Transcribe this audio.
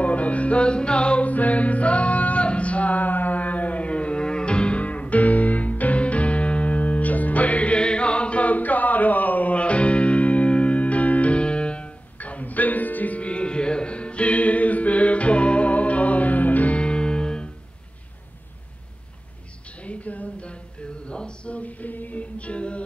There's no sense of time. Just waiting on Fogado. Convinced he's been here years before. He's taken that philosophy.